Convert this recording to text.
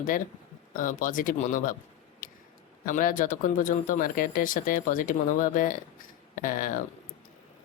Positive মনোভাব। আমরা যতক্ষণ পর্যন্ত মার্কেটের সাথে পজিটিভ মনোভাবে।